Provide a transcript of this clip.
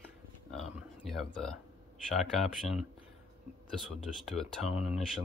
You have the shock option. This will just do a tone initially.